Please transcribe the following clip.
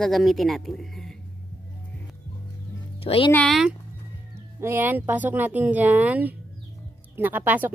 Gagamitin natin. So, ayan na. Ayan, pasok natin dyan. Nakapasok.